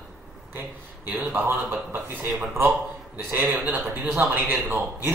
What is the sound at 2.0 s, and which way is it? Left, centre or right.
A man's voice, right.